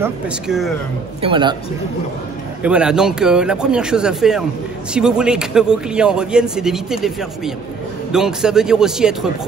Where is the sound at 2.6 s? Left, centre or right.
Centre.